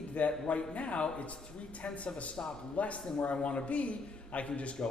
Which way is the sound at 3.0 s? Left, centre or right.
Left.